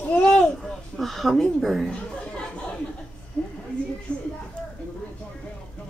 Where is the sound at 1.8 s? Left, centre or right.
Centre.